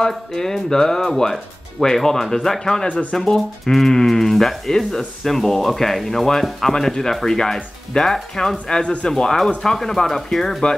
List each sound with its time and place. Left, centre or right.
0.1 s speech: centre
2.9 s speech: left
3.2 s speech: centre